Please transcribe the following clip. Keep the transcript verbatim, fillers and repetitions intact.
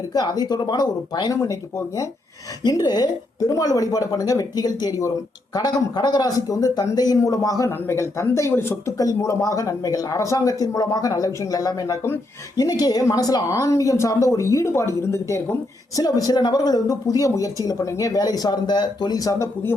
இருக்கு. அதை தொடர்பான ஒரு பயணமும் இன்னைக்கு போவீங்க. இன்று பெருமாள் வழிபாடு பண்ணுங்க, வெற்றிகள் தேடி வரும். கடகம், கடகராசிக்கு வந்து தந்தையின் மூலமாக நன்மைகள், தந்தை வழி சொத்துக்களின் மூலமாக நன்மைகள், அரசாங்கத்தின் மூலமாக நல்ல விஷயங்கள் எல்லாமே நடக்கும். இன்னைக்கு மனசுல ஆன்மீகம் சார்ந்த ஒரு ஈடுபாடு இருந்துகிட்டே இருக்கும். சில சில நபர்கள் வந்து புதிய முயற்சிகளை பண்ணுவீங்க. வேலை சார்ந்த, தொழில் சார்ந்த புதிய